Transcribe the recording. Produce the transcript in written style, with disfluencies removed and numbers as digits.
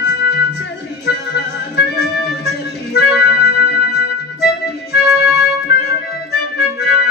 चलिया।